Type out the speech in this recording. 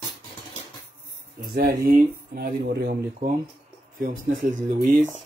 غزالين، أنا غادي نوريهم لكم. فيهم سناسل اللويز.